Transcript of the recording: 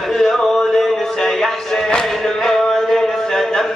لو ننسى يا حسين ما ننسى.